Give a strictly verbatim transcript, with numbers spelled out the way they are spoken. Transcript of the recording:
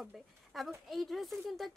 হবে। এবং এই ড্রেসের কিন্তু একটা